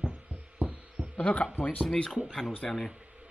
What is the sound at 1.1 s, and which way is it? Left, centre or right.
Speech, left.